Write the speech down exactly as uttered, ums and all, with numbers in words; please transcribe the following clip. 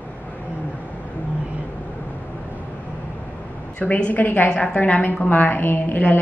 Ayan, mga yan. So basically guys, after namin kumain, ilalagay